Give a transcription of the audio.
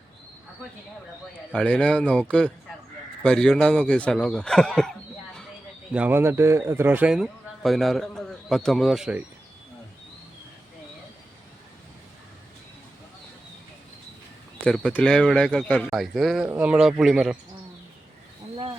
അളിയനെ നോക്ക്, പരിചയമുണ്ടാ നോക്ക് ഈ സ്ഥലമൊക്കെ. ഞാൻ വന്നിട്ട് എത്ര വർഷമായിരുന്നു? 16, 19 വർഷമായി. ചെറുപ്പത്തിലെ ഇവിടെയൊക്കെ ഇത് നമ്മുടെ പുളിമരം. നല്ല.